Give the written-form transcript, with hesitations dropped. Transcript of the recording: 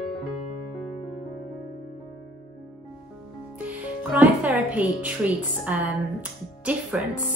Cryotherapy treats different